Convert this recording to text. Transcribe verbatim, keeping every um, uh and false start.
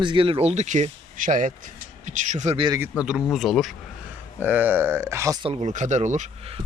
Gelir oldu ki şayet bir şoför bir yere gitme durumumuz olur. Ee, hastalık olur, kader olur.